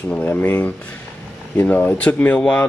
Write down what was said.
I mean, you know, it took me a while.